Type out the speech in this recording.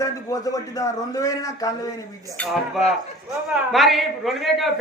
గోస కొట్టిద్దాం, రెండు వేలు నాకు కళ్ళు వేని బిడ్డ. అబ్బా, మరి 2 వేల.